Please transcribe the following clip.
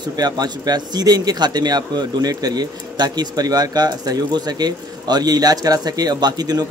रुपया, 5 रुपया सीधे इनके खाते में आप डोनेट करिए ताकि इस परिवार का सहयोग हो सके और ये इलाज करा सके और बाकी दिनों।